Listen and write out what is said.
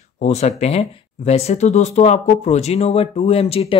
हो सकते हैं। वैसे तो दोस्तों आपको प्रोजिनोवा 2 mg।